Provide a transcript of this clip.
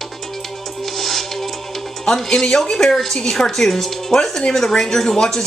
In the Yogi Bear TV cartoons, what is the name of the ranger who watches